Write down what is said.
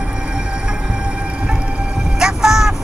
Gefahr.